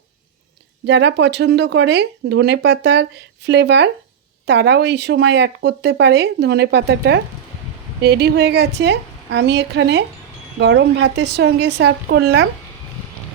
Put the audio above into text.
যারা পছন্দ করে ধনে পাতার ফ্লেভার, তারাও এই সময় অ্যাড করতে পারে ধনে পাতাটা। রেডি হয়ে গেছে। আমি এখানে গরম ভাতের সঙ্গে সার্ভ করলাম।